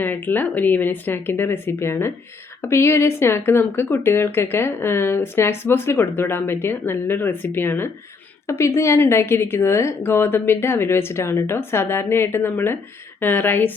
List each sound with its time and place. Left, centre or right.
0.0 s a woman's voice: left
8.4 s a woman's voice: left